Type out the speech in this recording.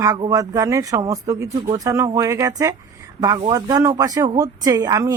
ভাগবত গানের সমস্ত কিছু গোছানো হয়ে গেছে। ভাগবত গান ওপাশে হচ্ছেই, আমি।